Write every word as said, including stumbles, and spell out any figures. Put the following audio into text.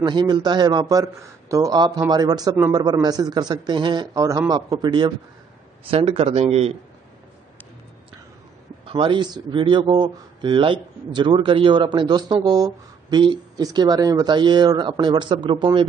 नहीं मिलता है वहाँ पर, तो आप हमारे व्हाट्सएप नंबर पर मैसेज कर सकते हैं और हम आपको P D F send कर देंगे। हमारी इस वीडियो को लाइक ज़रूर करिए और अपने दोस्तों को भी इसके बारे में बताइए और अपने व्हाट्सएप ग्रुपों में।